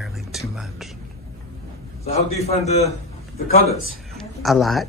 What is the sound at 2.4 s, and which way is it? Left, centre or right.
Speech, centre.